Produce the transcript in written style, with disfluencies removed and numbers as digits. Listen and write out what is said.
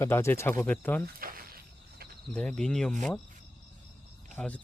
낮에 작업했던 네, 미니 연못 아주.